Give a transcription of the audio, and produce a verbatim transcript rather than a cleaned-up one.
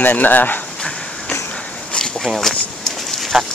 And then uh, walking on this path.